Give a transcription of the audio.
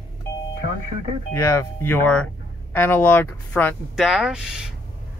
Khonshu did? You have your analog front dash.